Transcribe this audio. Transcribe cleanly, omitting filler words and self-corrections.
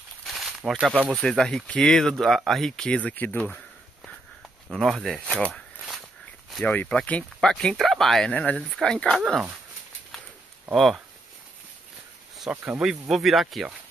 Mostrar pra vocês a riqueza aqui do Nordeste, ó. Piauí, pra quem trabalha, né? Não adianta ficar em casa, não. Ó. Só cana. Vou virar aqui, ó.